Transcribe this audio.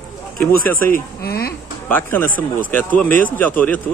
Que música é essa aí? Bacana essa música. É tua mesmo, de autoria tua?